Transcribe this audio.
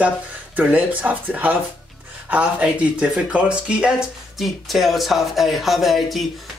The lips have a difficult ski at. The tails have a.